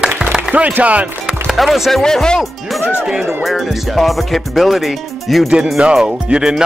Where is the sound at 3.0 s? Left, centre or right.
Centre.